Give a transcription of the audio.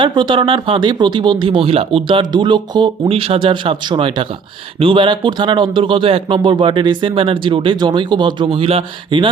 প্রতারণার ফাঁদে প্রতিবন্ধী মহিলা, উদ্ধার 2,19,709 টাকা। নিউ ব্যারাকপুর থানার অন্তর্গত 1 নম্বর ওয়ার্ডের SN Banerjee রোডে জনৈক ভদ্রমহিলা রীনা।